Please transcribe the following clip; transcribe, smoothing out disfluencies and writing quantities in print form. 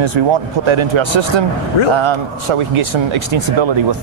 As we want, put that into our system, really? So we can get some extensibility with